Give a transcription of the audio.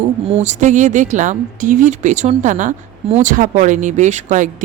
মুছতে গিয়ে দেখলাম টিভির পেছনটা না মোছা পড়েনি বেশ কয়েকদিন।